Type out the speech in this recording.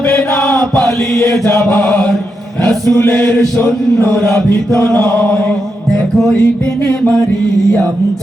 না পালিয়ে যাবার, রাসূলের সৈন্যরা ভীত নয়। দেখো ইবনে মারিয়াম।